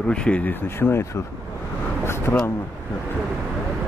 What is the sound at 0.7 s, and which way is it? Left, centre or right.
Speech, left.